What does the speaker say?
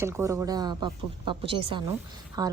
కూర కూడా పప్పు చేశాను.